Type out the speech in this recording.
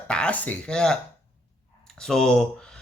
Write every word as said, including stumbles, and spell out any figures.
Taas eh. Kaya, so,